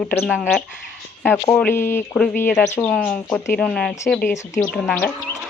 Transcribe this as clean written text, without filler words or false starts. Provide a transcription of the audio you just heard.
விட்டுருந்தாங்க. கோழி குருவி ஏதாச்சும் கொத்திடும்னு நினச்சி அப்படியே சுற்றி விட்டுருந்தாங்க.